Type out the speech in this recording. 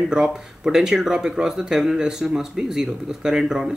Potential drop across the Thevenin resistance must be 0 because current drawn is